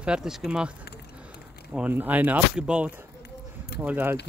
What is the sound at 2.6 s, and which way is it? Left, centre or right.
Speech, centre.